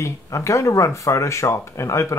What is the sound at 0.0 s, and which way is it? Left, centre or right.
Speech, left.